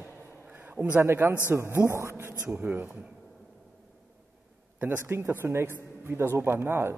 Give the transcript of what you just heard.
Um seine ganze Wucht zu hören. Denn das klingt ja zunächst wieder so banal.